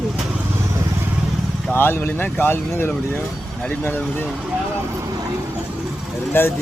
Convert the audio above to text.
கால் வலினா கால் வலினா சொல்ல முடியும், நடிப்புனா சொல்ல முடியும். ரெண்டாவது.